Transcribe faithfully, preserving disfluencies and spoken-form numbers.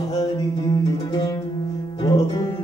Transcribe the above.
حاله وأظن.